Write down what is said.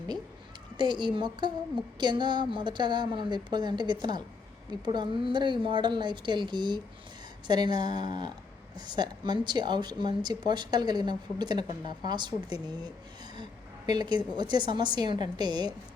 అయితే ఈ మొక్క ముఖ్యంగా మొదటగా మనం చెప్పుకోవాలంటే విత్తనాలు. ఇప్పుడు అందరూ ఈ మోడర్న్ లైఫ్ స్టైల్కి సరైన మంచి పోషకాలు కలిగిన ఫుడ్ తినకుండా ఫాస్ట్ ఫుడ్ తిని వీళ్ళకి వచ్చే సమస్య ఏమిటంటే.